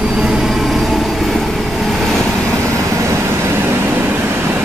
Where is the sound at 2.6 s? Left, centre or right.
Right.